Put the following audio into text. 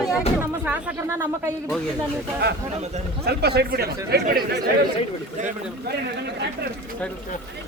ಯಾಕೆ ನಮ್ಮ ಶಾಸಕರನ್ನ ನಮ್ಮ ಕೈಗೆ ಬಿಟ್ಟಿಲ್ಲ ನೀವು ಸರ್? ಸ್ವಲ್ಪ ಸೈಡ್ ಬಿಡಿ, ಸೈಡ್ ಬಿಡಿ, ಸೈಡ್ ಬಿಡಿ.